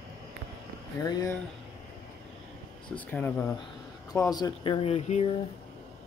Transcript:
Area. This is kind of a closet area here.